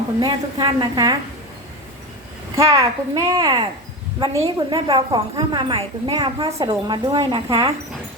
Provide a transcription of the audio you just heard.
คุณแม่ทุกท่านนะคะ ค่ะคุณแม่ วันนี้คุณแม่เอาของเข้ามาใหม่ คุณแม่เอาผ้าสรงมาด้วยนะคะ